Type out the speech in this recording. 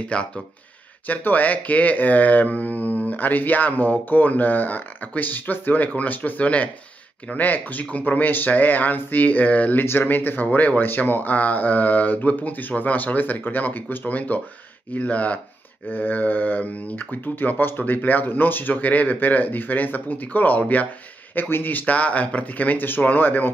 Meritato. Certo è che arriviamo a questa situazione con una situazione che non è così compromessa, è anzi leggermente favorevole. Siamo a 2 punti sulla zona salvezza. Ricordiamo che in questo momento il quintultimo posto dei playout non si giocherebbe per differenza punti con l'Olbia e quindi sta praticamente solo a noi. Abbiamo